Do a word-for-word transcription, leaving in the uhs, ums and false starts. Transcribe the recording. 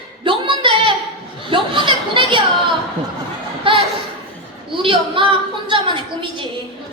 명문대, 명문대 보내기야. 에휴, 우리 엄마 혼자만의 꿈이지.